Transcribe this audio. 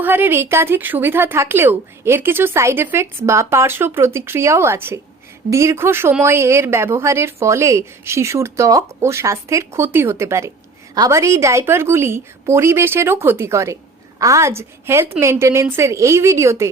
ব্যবহারের একাধিক সুবিধা থাকলেও এর কিছু সাইড এফেক্টস বা পার্শ্ব প্রতিক্রিয়াও আছে। দীর্ঘ সময় এর ব্যবহারের ফলে শিশুর ত্বক ও স্বাস্থ্যের ক্ষতি হতে পারে। আবার এই ডাইপারগুলি পরিবেশেরও ক্ষতি করে। আজ হেলথ মেনটেনেন্সের এই ভিডিওতে।